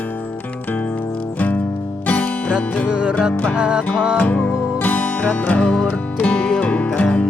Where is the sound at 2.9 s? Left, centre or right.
Centre.